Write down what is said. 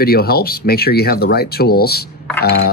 Video helps. Make sure you have the right tools.